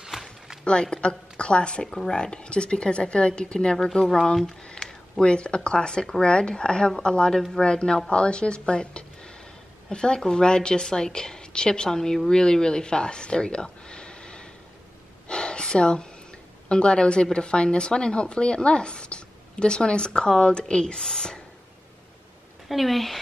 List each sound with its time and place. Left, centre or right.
0.1 s a sound: centre
0.7 s a woman's voice: left
1.9 s speech: centre
2.1 s a woman's voice: left
4.0 s speech: centre
4.8 s a sound: left
5.2 s a woman's voice: left
7.3 s speech: centre
7.6 s a woman's voice: left
15.2 s a sound: left
16.6 s a woman's voice: left
22.7 s speech: centre